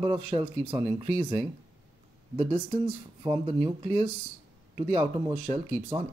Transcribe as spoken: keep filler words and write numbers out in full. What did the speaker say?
Of shells keeps on increasing, the distance from the nucleus to the outermost shell keeps on